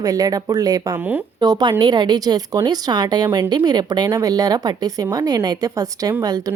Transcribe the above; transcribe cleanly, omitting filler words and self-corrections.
వెళ్ళేటప్పుడు లేపాము. లోపు అన్నీ రెడీ చేసుకొని స్టార్ట్ అయ్యామండి. మీరు ఎప్పుడైనా వెళ్ళారా పట్టిసీమ? నేనైతే ఫస్ట్ టైం వెళ్తున్నాను.